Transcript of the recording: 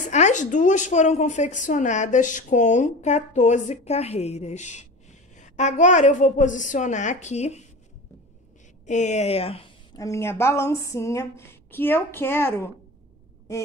As duas foram confeccionadas com 14 carreiras. Agora, eu vou posicionar aqui a minha balancinha, que eu quero.